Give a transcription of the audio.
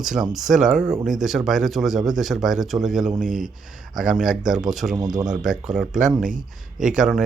ছিলাম সেলার উনি দেশের বাইরে চলে যাবে। দেশের বাইরে চলে গেলে উনি আগামী 1-1.5 বছরের মধ্যে ওনার ব্যাক করার প্ল্যান নেই। এই কারণে।